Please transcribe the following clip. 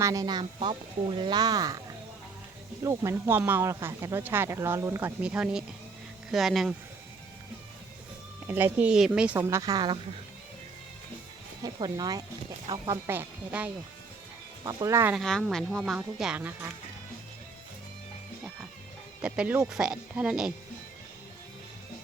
มาในนามป๊อปปูล่า ลูกเหมือนหัวเมาหรอกค่ะ แต่รสชาติเดี๋ยวรอลุ้นก่อนมีเท่านี้ เครือหนึ่งอะไรที่ไม่สมราคาหรอกค่ะ ให้ผลน้อย แต่เอาความแปลกไปได้อยู่ป๊อปปูล่านะคะ เหมือนหัวเมาทุกอย่างนะคะเนี่ยค่ะ แต่เป็นลูกแฝดเท่านั้นเอง